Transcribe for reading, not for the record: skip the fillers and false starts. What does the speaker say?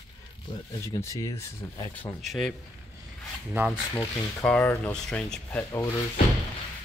But as you can see, this is in excellent shape. Non-smoking car, no strange pet odors.